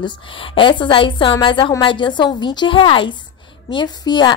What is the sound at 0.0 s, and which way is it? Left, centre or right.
A woman's voice, left.